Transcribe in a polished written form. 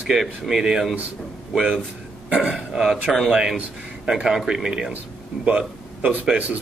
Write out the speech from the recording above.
Landscaped medians with turn lanes and concrete medians. But those spaces